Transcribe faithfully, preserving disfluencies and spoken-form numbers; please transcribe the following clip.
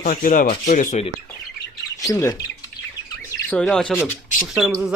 Takviyeler var. Böyle söyleyeyim. Şimdi şöyle açalım. Kuşlarımızın